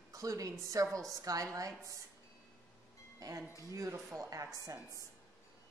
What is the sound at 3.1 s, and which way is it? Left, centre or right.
Speech, right.